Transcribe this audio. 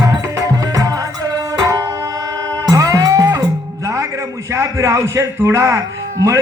हो, जाग रे मुसाफिर, आयुष्य थोडा, मळ।